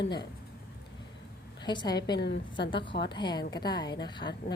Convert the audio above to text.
เนี่ย ให้ใช้เป็นซันตาคลอสแทนก็ได้นะคะ